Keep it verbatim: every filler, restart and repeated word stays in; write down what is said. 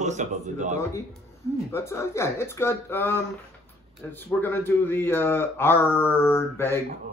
Close up of the dog. Doggy. But uh, yeah, it's good. Um, it's, we're gonna do the uh, Ardbeg.